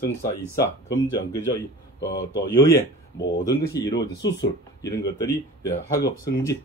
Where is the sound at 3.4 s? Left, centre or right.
Centre.